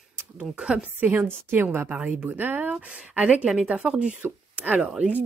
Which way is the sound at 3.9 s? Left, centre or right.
Centre.